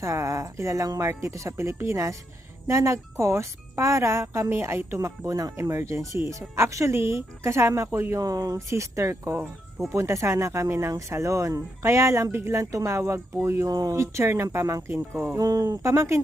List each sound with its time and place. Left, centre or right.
0.0 s speech: right
5.5 s speech: right
6.9 s speech: right
8.1 s speech: right
8.7 s speech: right
12.5 s speech: right
13.7 s speech: right
13.9 s speech: right
15.4 s speech: right
15.8 s speech: right